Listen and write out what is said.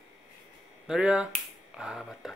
나루야. 아, 맞다.